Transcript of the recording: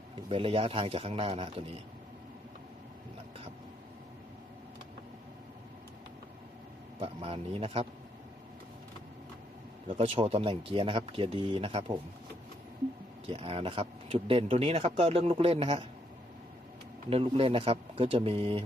เว้นระยะทางจากข้างหน้านะตัวนี้ นะครับ ประมาณนี้นะครับ แล้วก็โชว์ตำแหน่งเกียร์นะครับ เกียร์ D นะครับผม เกียร์ R นะครับ จุดเด่นตัวนี้นะครับ ก็เรื่องลูกเล่นนะฮะ เรื่องลูกเล่นนะครับ ก็จะมี